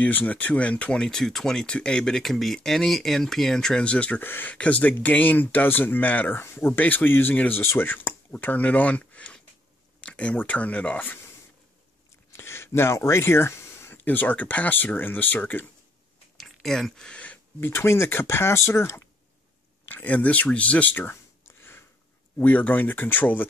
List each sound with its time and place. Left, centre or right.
0.0 s speech: centre
12.3 s a sound: left
13.9 s speech: left
16.3 s a sound: centre
17.6 s speech: left
19.9 s speech: centre